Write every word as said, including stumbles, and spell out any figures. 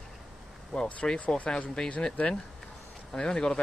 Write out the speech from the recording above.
well, three, four thousand bees in it then, and they've only got about